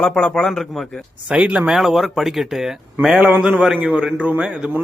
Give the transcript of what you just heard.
பள பள பளன்னு இருக்குமாக்கு. சைடுல மேல ஓரக்கு படிக்கட்டு. மேல வந்து பாருங்க ஒரு 2 ரூமு. இது.